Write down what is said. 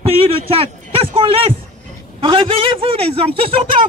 Pays, le Tchad. Qu'est-ce qu'on laisse? Réveillez-vous les hommes, c'est surtout à